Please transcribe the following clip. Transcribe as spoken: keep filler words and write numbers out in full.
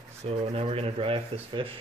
So now we're gonna dry off this fish.